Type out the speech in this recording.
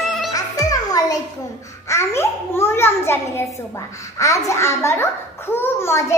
আসসালামু আলাইকুম, আমি মরিয়ম জামিলা সুবা। আজ আবারও খুব মজা।